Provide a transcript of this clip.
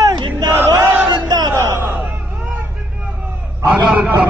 जिंदाबाद जिंदाबाद। अगर।